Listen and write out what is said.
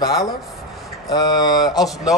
12. Als het nodig.